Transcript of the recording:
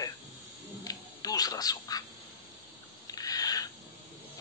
दूसरा सुख।